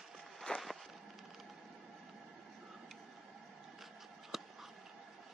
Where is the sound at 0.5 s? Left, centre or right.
Centre.